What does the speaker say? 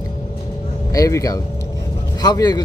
Here we go. Have you a good